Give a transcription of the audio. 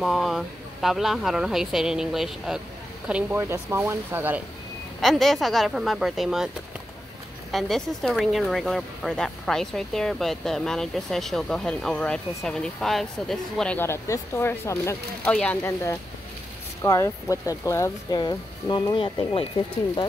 Tabla, I don't know how you say it in English, a cutting board, a small one, so I got it. And this, I got it for my birthday month. And this is the ring and regular, or that price right there, but the manager says she'll go ahead and override for 75. So this is what I got at this store. So I'm gonna, oh yeah, and then the scarf with the gloves, they're normally I think like 15 bucks.